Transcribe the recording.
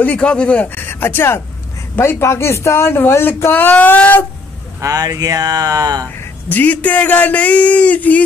गोली खाओ फिर। अच्छा भाई, पाकिस्तान वर्ल्ड कप हार गया, जीतेगा नहीं।